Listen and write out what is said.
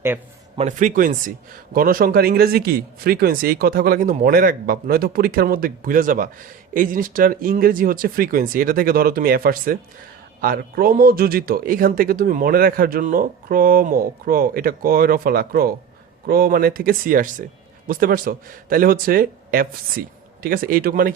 F মানে frequency. গণসংখ্যার ইংরেজি কি? ফ্রিকোয়েন্সি। এই কথাগুলো কিন্তু মনে রাখবা, নয়তো পরীক্ষার মধ্যে ভুলে যাবা। এই জিনিসটার ইংরেজি হচ্ছে ফ্রিকোয়েন্সি, এটা থেকে ধরো তুমি এফ আসছে। আর ক্রমযোজিত, এইখান থেকে তুমি মনে রাখার জন্য ক্রম, ক্র, এটা কয় রফলা, ক্র, ক্র মানে থেকে সি আসছে, বুঝতে পারছো? তাহলে হচ্ছে এফ সি, ঠিক আছে? এইটুক মানে।